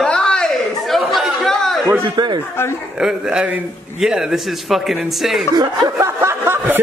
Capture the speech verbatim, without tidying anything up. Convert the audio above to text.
Nice! Oh my god! What'd you think? I, I mean, yeah, this is fucking insane.